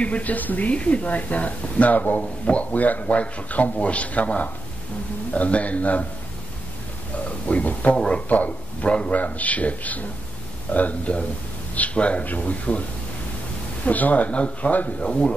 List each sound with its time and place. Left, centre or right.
0.0 s speech: left
7.4 s a man's voice: left
13.8 s speech: left